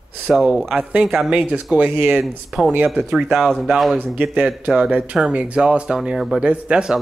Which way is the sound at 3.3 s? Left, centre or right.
Centre.